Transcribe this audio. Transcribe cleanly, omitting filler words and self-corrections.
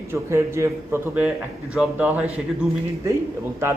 চোখের যে প্রথমে একটি ড্রপ দেওয়া হয় সেটি 2 মিনিট দেই এবং তার